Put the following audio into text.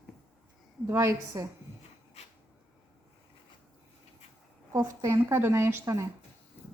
2 ікси. Кофтинка, до неї штани.